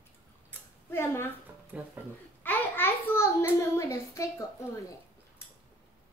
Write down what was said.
Grandma. Yes, baby. I saw a lemon with a sticker on it.